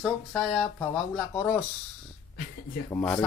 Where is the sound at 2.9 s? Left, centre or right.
Centre.